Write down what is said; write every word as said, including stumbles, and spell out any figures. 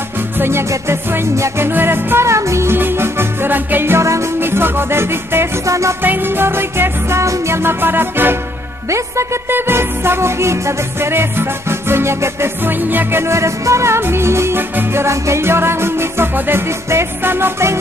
Sueña que te sueña que no eres para mí. Lloran que lloran mis ojos de tristeza, no tengo riqueza, mi alma para ti. Besa que te besa, boquita de cereza, sueña que te sueña que no eres para mí. Lloran que lloran mis ojos de tristeza, no tengo.